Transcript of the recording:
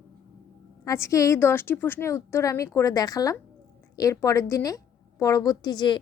আজকে এই 10টি প্রশ্নের উত্তর আমি করে দেখালাম। এর পরের দিনে পরবর্তী যে